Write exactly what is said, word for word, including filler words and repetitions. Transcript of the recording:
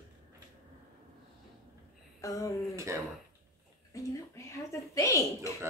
Um, Camera. You know, I have to think. Okay.